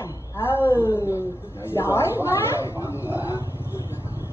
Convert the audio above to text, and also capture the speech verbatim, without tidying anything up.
Ừ, giỏi quá.